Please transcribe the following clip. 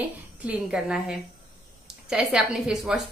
Clean करना है। चाहे से आपने फेस वॉश।